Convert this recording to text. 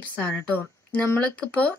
ടിപ്സാണ് കേട്ടോ. നമ്മൾക്കിപ്പോൾ.